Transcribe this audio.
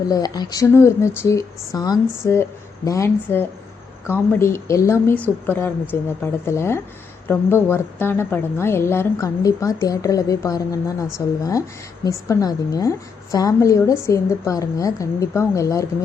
அதில் ஆக்ஷனும் இருந்துச்சு, songs, dance, comedy எல்லாமே சூப்பராக இருந்துச்சு இந்த படத்தில். ரொம்ப ஒர்த்தான படம் தான். எல்லோரும் கண்டிப்பாக தியேட்டரில் போய் பாருங்கன்னு தான் நான் சொல்வேன். மிஸ் பண்ணாதீங்க. ஃபேமிலியோடு சேர்ந்து பாருங்கள். கண்டிப்பாக உங்கள் எல்லாருக்குமே.